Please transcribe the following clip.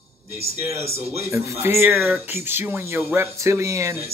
They scare us away And from fear keeps you in your reptilian.